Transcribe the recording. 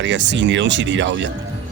တွေကစီနေတော့ရှိသေးတာဟုတ်ဗျ။